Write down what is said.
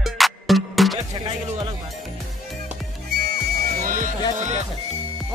ठेकाई गेलू अलग बात।